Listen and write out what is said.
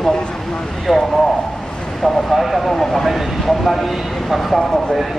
企業のしかも再稼働のためにこんなにたくさんの税金。